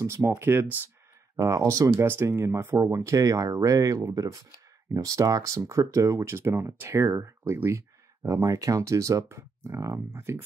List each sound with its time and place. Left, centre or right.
0.0 s speech: right
0.3 s speech: right
8.3 s speech: right